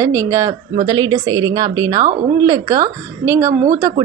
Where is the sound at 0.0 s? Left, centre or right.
Centre.